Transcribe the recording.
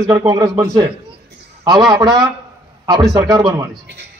છત્તીસગઢ કોંગ્રેસ બનશે. આવા આપણી સરકાર બનવાની છે.